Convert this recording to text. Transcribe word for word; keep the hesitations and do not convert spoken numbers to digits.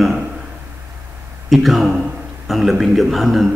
Ikaw ang labing gamhanan.